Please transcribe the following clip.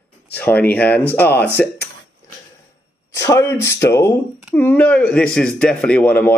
Tiny hands. Ah, Toadstool? No, this is definitely one of my